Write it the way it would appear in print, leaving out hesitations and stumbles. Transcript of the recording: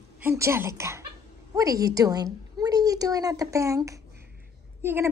Angelica, what are you doing? What are you doing at the bank? You're gonna